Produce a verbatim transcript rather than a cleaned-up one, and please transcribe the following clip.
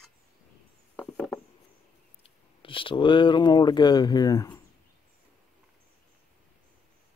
Just a little more to go here.